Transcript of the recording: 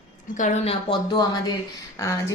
কারণ পদ্ম আমাদের যে